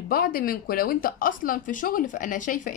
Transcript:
البعض منكم لو انت أصلا في شغل فأنا شايفة.